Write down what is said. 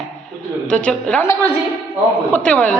তো রান্না করেছি, করতে পারে।